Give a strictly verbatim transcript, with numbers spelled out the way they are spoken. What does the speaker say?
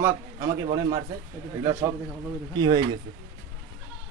আমাকে বনে মারছে, এগুলো সব কি হয়ে গেছে।